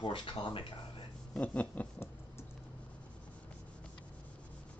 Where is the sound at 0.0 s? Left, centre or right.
Left.